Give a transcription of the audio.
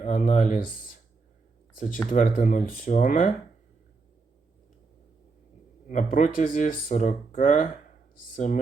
Аналіз це 4.07. На протязі 47.